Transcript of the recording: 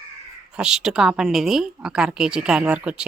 First కాపండి ఇది, ఒక అర కేజీ కాయల వరకు వచ్చాయి.